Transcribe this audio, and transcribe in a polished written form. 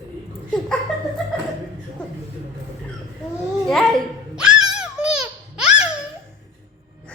ఏయ్.